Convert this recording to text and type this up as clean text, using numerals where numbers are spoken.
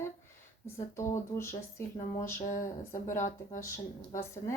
Зато дуже сильно може забирати вас.